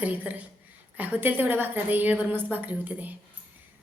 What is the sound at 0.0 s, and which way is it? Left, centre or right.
A woman's voice, right.